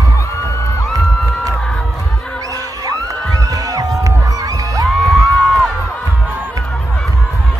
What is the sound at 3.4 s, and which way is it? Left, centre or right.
Music, right.